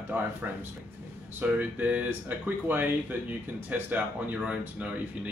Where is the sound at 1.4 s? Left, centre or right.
Right.